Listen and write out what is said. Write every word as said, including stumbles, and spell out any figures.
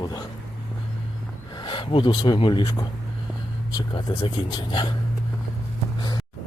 Буду. Буду в своєму ліжку чекати закінчення.